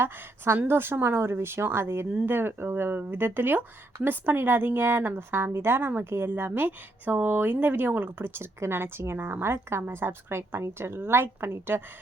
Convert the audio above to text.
சந்தோஷமான ஒரு விஷயம். அது எந்த விதத்துலேயும் மிஸ் பண்ணிடாதீங்க. நம்ம ஃபேமிலி தான் நமக்கு எல்லாமே. ஸோ இந்த வீடியோ உங்களுக்கு பிடிச்சிருக்குன்னு நினச்சிங்கன்னா மறக்காமல் சப்ஸ்கிரைப் பண்ணிவிட்டு, லைக் பண்ணிவிட்டு.